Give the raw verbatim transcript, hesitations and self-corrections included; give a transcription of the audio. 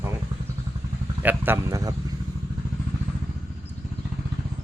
ของ แอดตัมนะครับ